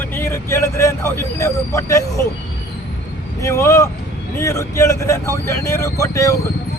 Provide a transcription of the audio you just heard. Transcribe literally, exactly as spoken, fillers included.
ನೀರು ಕೇಳಿದ್ರೆ ನಾವು ಎಳ್ನೀರು ಕೊಟ್ಟೆವು. ನೀವು ನೀರು ಕೇಳಿದ್ರೆ ನಾವು ಎಳ್ನೀರು ಕೊಟ್ಟೆವು.